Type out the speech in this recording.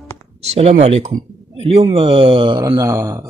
السلام عليكم. اليوم رانا.